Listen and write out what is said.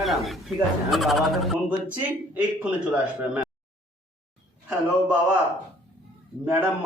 Madam ঠিক আছে, আমি বাবাকে ফোন করছি, এক্ষুনি চলে আসবে। হ্যালো বাবা, ম্যাডাম।